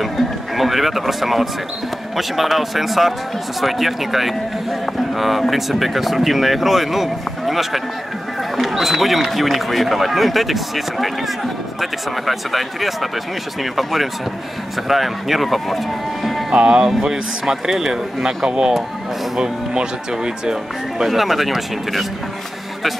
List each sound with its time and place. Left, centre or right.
0.0 s a man's voice: centre
16.5 s speech: right
21.0 s speech: centre